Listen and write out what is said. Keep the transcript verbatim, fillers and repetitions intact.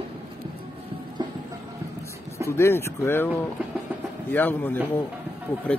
Студеничко е, но явно не му попречи.